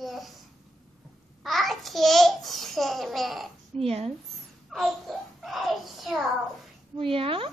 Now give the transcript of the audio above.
I can't swim. Yes. I get myself. Yeah?